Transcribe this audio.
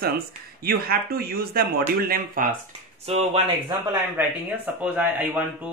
You have to use the module name first. So one example I am writing here. Suppose I want to